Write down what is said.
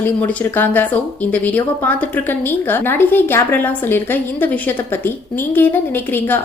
முடிச்சிருக்காங்க. சோ இந்த வீடியோவை பார்த்துட்டு இருக்க நீங்க நடிகை கேப்ரியலா சொல்லியிருக்க இந்த விஷயத்தை பத்தி நீங்க என்ன நினைக்கிறீங்க?